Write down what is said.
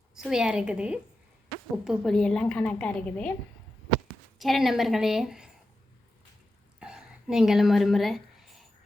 சுவையாக இருக்குது. உப்பு புளி எல்லாம் கணக்காக இருக்குது. சரி நண்பர்களே, நீங்களும் ஒரு முறை.